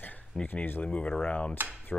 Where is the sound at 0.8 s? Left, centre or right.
Left.